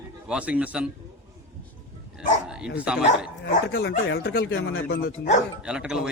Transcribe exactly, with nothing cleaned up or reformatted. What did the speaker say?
Washing machine, ఆ, ఇంటి సామాగ్రి. ఎలక్ట్రికల్ అంటే ఎలక్ట్రికల్కి ఏమైనా ఇబ్బంది వచ్చిందా? ఎలక్ట్రికల్.